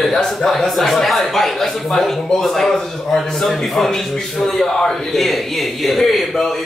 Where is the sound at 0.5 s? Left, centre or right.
Centre.